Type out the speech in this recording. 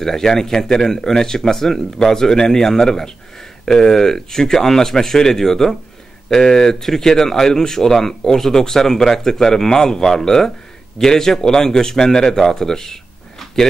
Yani kentlerin öne çıkmasının bazı önemli yanları var. Çünkü anlaşma şöyle diyordu. Türkiye'den ayrılmış olan Ortodoksların bıraktıkları mal varlığı gelecek olan göçmenlere dağıtılır.